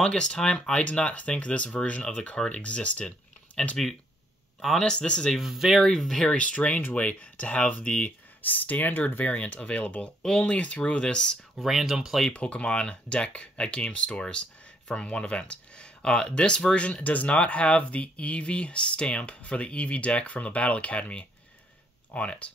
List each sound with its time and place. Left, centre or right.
0.0 s speech: centre
3.6 s speech: centre
4.6 s speech: centre
4.8 s speech: left
5.4 s speech: centre
5.8 s speech: centre
6.3 s speech: left
8.4 s speech: left
10.2 s speech: centre
11.5 s speech: centre
12.3 s speech: left